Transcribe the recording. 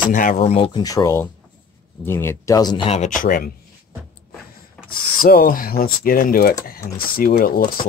Doesn't have remote control, meaning it doesn't have a trim. So let's get into it and see what it looks